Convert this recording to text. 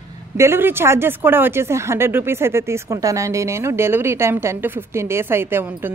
Delivery charges కూడా వచ్చేసి 100 rupees అయితే తీసుకుంటానండి నేను. Delivery time 10 to 15 days అయితే ఉంటుంది.